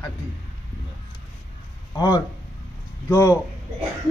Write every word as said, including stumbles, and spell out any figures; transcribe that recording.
आती और जो।